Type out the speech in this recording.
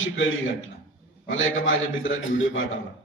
कळली घटना. मला एका माझ्या मित्राने व्हिडिओ पाठवला.